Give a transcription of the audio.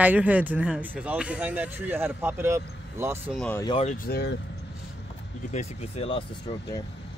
Tiger Hoods in the house. Because I was behind that tree, I had to pop it up. Lost some yardage there. You could basically say I lost a stroke there.